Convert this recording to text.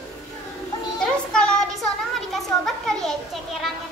Terus kalau di sana mah dikasih obat kali ya, cekerannya.